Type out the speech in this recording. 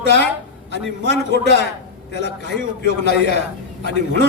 आहे आणि मन खोटं आहे, त्याला काही उपयोग नाही आहे. आणि म्हणून.